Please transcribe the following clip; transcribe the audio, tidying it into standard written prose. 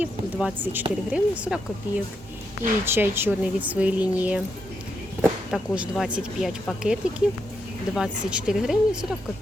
24 гривні 40 копійок. І чай чорний від своєї лінії також 25 пакетиків, 24 гривні 40 копійок.